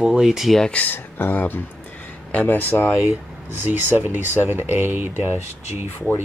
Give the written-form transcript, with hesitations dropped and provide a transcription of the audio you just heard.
Full ATX MSI Z77A-G40.